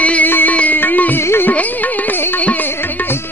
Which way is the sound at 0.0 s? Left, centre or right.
Left.